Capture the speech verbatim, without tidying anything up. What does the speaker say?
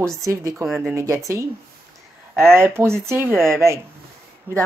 Positives, des, des négatives. Euh, positives, euh, ben, évidemment,